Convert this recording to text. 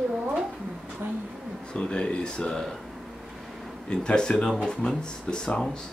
So there is intestinal movements, the sounds.